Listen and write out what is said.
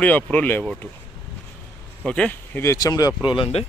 Approval layout. Okay, ఇది HMD approval అండి.